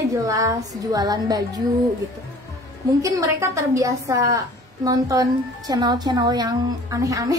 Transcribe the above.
Jelas jualan baju gitu. Mungkin mereka terbiasa nonton channel-channel yang aneh-aneh.